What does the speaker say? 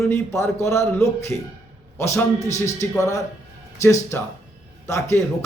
পার করার লক্ষ্যে অশান্তি সৃষ্টি করার চেষ্টা, তাকে।